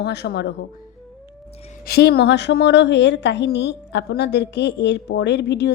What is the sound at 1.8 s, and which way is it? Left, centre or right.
A woman's voice, left.